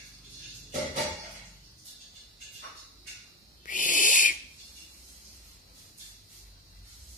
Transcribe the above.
(no speech)